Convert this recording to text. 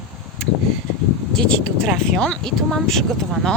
Dzieci tu trafią i tu mam przygotowaną.